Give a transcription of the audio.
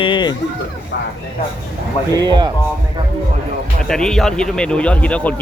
เพียบ แต่นี่ยอดฮิตเมนูยอดฮิตแล้วคน